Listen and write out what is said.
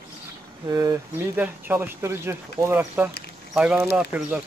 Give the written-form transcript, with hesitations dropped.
Mide çalıştırıcı olarak da hayvana ne yapıyoruz?